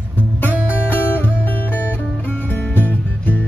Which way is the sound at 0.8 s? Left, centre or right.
Left.